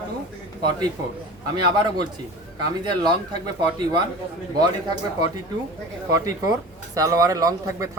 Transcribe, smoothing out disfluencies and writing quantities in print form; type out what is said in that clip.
2, 44। আমি আবারও বলছি, কামিজের লং থাকবে 41, বডি থাকবে 42, 44, সালোয়ারের লং থাকবে।